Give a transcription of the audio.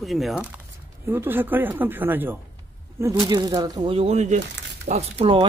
코즈메아. 이것도 색깔이 약간 변하죠. 근데 노지에서 자랐던 거. 요거는 이제 왁스플라워.